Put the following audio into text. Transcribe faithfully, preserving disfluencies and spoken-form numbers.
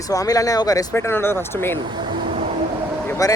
స్వామిలు అనే ఒక రెస్పెక్ట్ అని ఉండదు ఫస్ట్ మెయిన్. ఎవరైనా.